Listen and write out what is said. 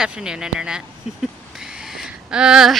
Afternoon, Internet.